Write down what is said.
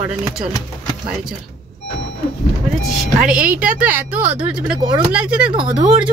করার নেই, চলো বাড়ি চলো, বুঝেছিস? আর এইটা তো এত অধৈর্য, মানে গরম লাগছে তো একদম অধৈর্য।